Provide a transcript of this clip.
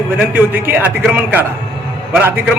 विनंती होती की अतिक्रमण काढा, पण अतिक्रमण.